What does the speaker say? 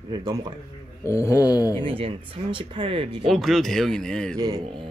넘어가요. 오호. 얘는 이제 38mm. 그래도 대형이네. 예. 그래도.